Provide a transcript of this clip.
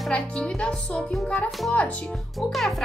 Fraquinho e dar soco em um cara forte. O cara